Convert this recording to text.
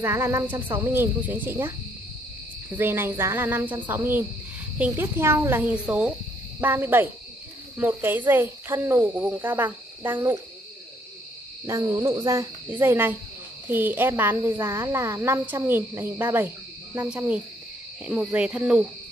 Giá là 560.000 cô chú anh chị nhé. Dề này giá là 560.000. Hình tiếp theo là hình số 37. Một cái dề thân nù của vùng Cao Bằng đang nụ, đang nhú nụ ra. Cái dề này thì em bán với giá là 500.000, là hình 37, 500.000. Một dề thân nù.